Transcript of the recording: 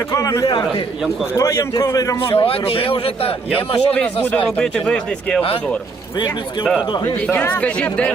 Микола Михайлович, хто ямковий ремонт буде робити? Сьогодні є вже та є машина з Ямковий буде робити асфальтом чи нема? Вижницький автодор. Вижницький автодор. Скажіть, де